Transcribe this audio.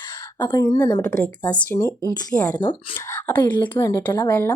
അപ്പോൾ ഇന്ന് നമ്മുടെ ബ്രേക്ക്ഫാസ്റ്റിന് ഇഡ്ഡലി ആയിരുന്നു. അപ്പോൾ ഇഡ്ഡലിക്ക് വേണ്ടിയിട്ടുള്ള വെള്ളം.